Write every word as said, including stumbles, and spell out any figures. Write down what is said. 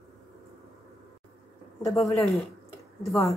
Добавляю два.